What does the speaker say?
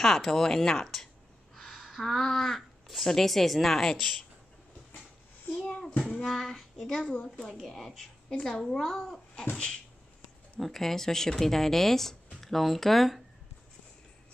Heart or not? Heart. So this is not H. Yeah, it's not. It doesn't look like an H. It's a wrong H. Okay, so it should be like this, longer.